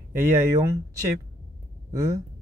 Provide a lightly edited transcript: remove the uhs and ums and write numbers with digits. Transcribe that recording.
AI용 칩의.